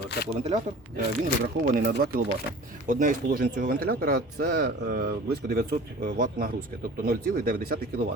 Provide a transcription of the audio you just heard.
Тепловентилятор, він розрахований на 2 кВт. Одне із положень цього вентилятора — це близько 900 Вт нагрузки, тобто 0,9 кВт.